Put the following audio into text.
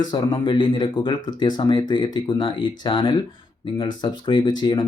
സ്വർണം വെള്ളി നിരക്കുകൾ കൃത്യസമയത്ത് എത്തിക്കുന്ന ഈ ചാനൽ നിങ്ങൾ സബ്സ്ക്രൈബ് ചെയ്യണം.